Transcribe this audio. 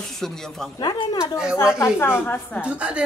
Susom deɛ mfa nkɔ. Na adɛn na ade wo nsa akata wo ha saa? Nti adɛn?